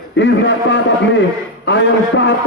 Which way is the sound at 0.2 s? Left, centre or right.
Left.